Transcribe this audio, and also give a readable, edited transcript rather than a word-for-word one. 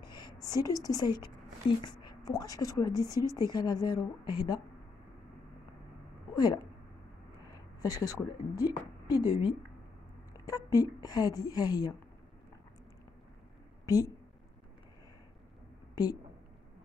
Sinus de 5 x، فوقاش كتكون عندي sinus égal à 0؟ هنا وهنا. فاش كتكون عندي pi demi k pi، هادي ها هي pi pi.